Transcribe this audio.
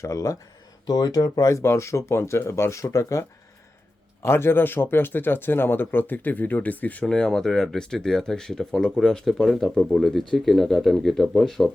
ইনশাআল্লাহ। তো এটার প্রাইস 1250, 1200 টাকা। আর যারা শপে আসতে চাচ্ছেন, আমাদের প্রত্যেকটি ভিডিও ডিসক্রিপশনে আমাদের অ্যাড্রেসটি দেওয়া থাকে, সেটা ফলো করে আসতে পারেন। তারপর বলে দিচ্ছি, কেনাকাটা get up point shop.